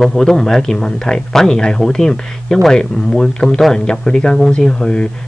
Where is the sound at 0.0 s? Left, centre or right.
Centre.